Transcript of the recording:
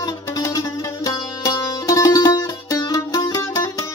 (no speech)